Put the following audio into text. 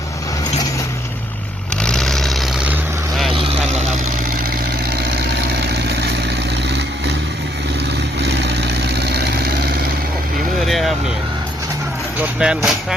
มาอีกคันแล้วครับ โอ้ ฝีมือเด้ครับนี่ รถแล่นหกท